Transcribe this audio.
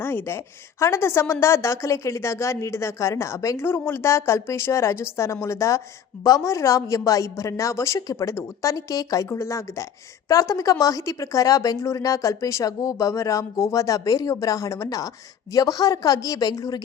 ಇದೆ. ಹಣದ ಸಂಬಂಧ ದಾಖಲೆ ಕೇಳಿದಾಗ ನೀಡದ ಕಾರಣ ಬೆಂಗಳೂರು ಮೂಲದ ಕಲ್ಪೇಶ, ರಾಜಸ್ಥಾನ ಮೂಲದ ಬಮರ್ ರಾಮ್ ಎಂಬ ಇಬ್ಬರನ್ನ ವಶಕ್ಕೆ ಪಡೆದು ತನಿಖೆ ಕೈಗೊಳ್ಳಲಾಗಿದೆ. ಪ್ರಾಥಮಿಕ ಮಾಹಿತಿ ಪ್ರಕಾರ ಬೆಂಗಳೂರಿನ ಕಲ್ಪೇಶ್ ಹಾಗೂ ಬಮರ್ ರಾಮ್ ಗೋವಾದ ಬೇರೆಯೊಬ್ಬರ ಹಣವನ್ನ ವ್ಯವಹಾರಕ್ಕಾಗಿ ಬೆಂಗಳೂರಿಗೆ.